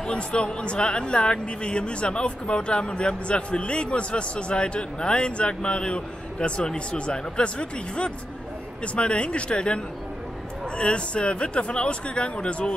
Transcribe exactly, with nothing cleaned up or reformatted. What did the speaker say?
Uns doch unsere Anlagen, die wir hier mühsam aufgebaut haben, und wir haben gesagt, wir legen uns was zur Seite. Nein, sagt Mario, das soll nicht so sein. Ob das wirklich wirkt, ist mal dahingestellt, denn es wird davon ausgegangen, oder so.